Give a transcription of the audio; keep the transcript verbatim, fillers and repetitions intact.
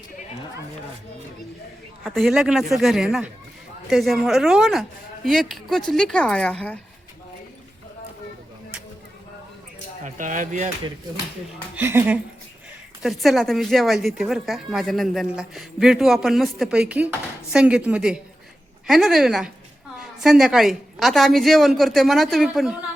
आता हे लग्नाचं घर आहे ना, त्याच्यामुळं. रोहन, ये कुछ लिखा आया है. हटा दिया फिर कौन से. तर चला, आता मी जेवायला देते बरं का माझ्या नंदनला. भेटू आपण मस्तपैकी संगीतमध्ये, है ना रवीना, संध्याकाळी. आता आम्ही जेवण करतोय म्हणा तुम्ही पण.